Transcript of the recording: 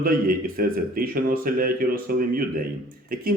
Додає, і все це тих, що населяють Єрусалим юдеї. Яким